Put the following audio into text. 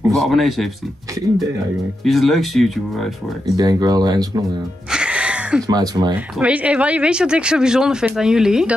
Hoeveel abonnees heeft hij? Geen idee eigenlijk. Wie is het leukste YouTuber waar je voor werkt? Ik denk wel Enzo Knol, ja. Dat is maat voor mij. Weet je wat ik zo bijzonder vind aan jullie?